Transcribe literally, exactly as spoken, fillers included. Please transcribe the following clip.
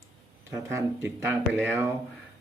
ถ้าท่านติดตั้งไปแล้ว